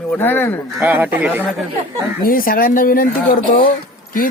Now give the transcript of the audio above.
हा, ठीक आहे, ठीक आहे. मी सगळ्यांना विनंती करतो की.